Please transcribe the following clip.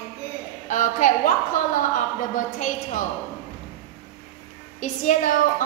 Okay, what color of the potato? Is yellow.